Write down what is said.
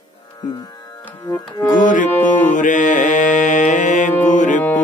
گر پورے۔